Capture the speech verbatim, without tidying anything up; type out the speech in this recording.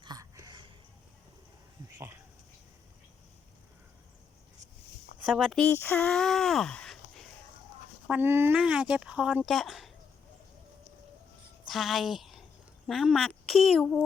ค่ะ ค่ะ สวัสดีค่ะ วันหน้าเจ๊พรจะ ถ่าย น้ำหมักขี้วัว